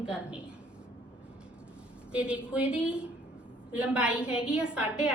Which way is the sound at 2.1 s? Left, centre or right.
Centre.